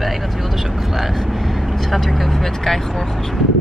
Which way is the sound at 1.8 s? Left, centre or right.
Centre.